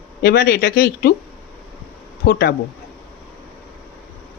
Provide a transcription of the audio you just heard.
এবার এটাকে একটু ফোটাবো।